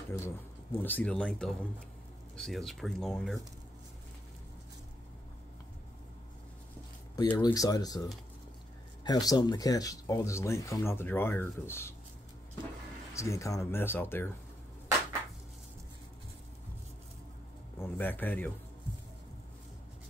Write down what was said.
There's a, want to see the length of them. See, it's pretty long there. But yeah, really excited to have something to catch all this lint coming out the dryer, because it's getting kind of mess out there on the back patio.